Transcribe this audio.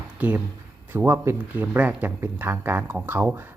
เกมถือว่าเป็นเกมแรกอย่างเป็นทางการของเขา